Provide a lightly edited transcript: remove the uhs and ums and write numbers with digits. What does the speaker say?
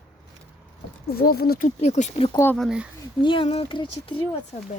Во, воно тут якось приковане. Не, оно, короче, трется об.